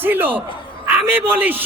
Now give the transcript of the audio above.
ছিল। আমি বলি।